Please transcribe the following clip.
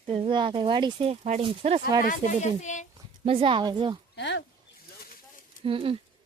તો જો આ કઈ વાડી છે, વાડીમાં સરસ વાડી છે, બધી મજા આવે જો. હમ.